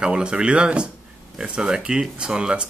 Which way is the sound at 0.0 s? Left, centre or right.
Centre.